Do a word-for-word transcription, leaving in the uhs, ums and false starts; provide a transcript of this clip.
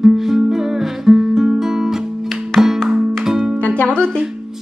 Cantiamo tutti?